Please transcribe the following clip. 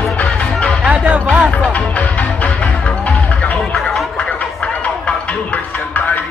É a Devassa.